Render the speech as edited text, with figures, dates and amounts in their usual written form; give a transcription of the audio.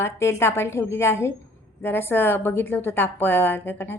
तेल तापायला ठेवलेलं आहे. जरासं बघितलं होतं ताप का नाही.